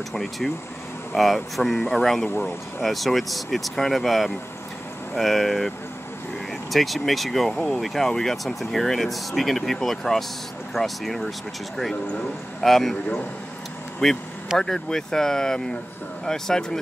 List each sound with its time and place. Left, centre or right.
0.1 s speech: centre
2.2 s speech: left
2.8 s speech: centre
6.7 s speech: centre
14.0 s speech: centre